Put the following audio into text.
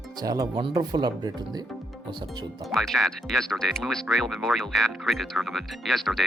చాలా wonderful update ఉంది, ఒకసారి చూద్దాం. My chat. Yesterday. Louis Braille Memorial Hand Cricket Tournament. Yesterday.